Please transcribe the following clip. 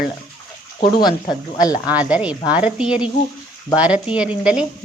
ಕೊಡುವಂಥದ್ದು ಅಲ್ಲ. ಆದರೆ ಭಾರತೀಯರಿಗೂ ಭಾರತೀಯರಿಂದಲೇ.